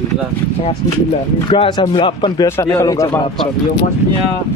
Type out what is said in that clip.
9. 8.30. Enggak, jam 8 biasanya kalau nggak macet. Ya maksudnya.